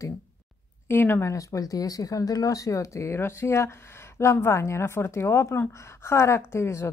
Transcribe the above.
Οι Ηνωμένες Πολιτείες είχαν δηλώσει ότι η Ρωσία λαμβάνει ένα φορτίο όπλων, χαρακτηρίζοντας.